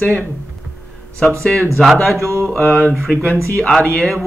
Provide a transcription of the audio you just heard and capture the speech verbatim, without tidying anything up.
सबसे ज़्यादा जो फ्रीक्वेंसी आ रही है।